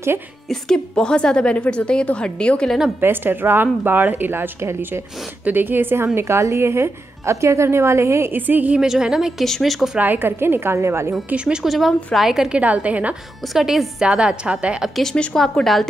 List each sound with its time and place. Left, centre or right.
0.5 s a woman's voice: centre
3.0 s a woman's voice: right
8.4 s a woman's voice: right
8.8 s a woman's voice: centre
9.9 s a woman's voice: right
11.2 s a woman's voice: centre
12.5 s a woman's voice: centre
13.5 s a woman's voice: centre
15.0 s a woman's voice: centre